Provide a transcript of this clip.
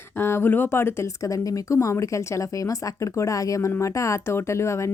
ఉలవపాడు తెలుసు కదండి మీకు, మామిడికాయలు చాలా ఫేమస్. అక్కడ కూడా ఆగామన్నమాట. ఆ తోటలు అవన్నీ.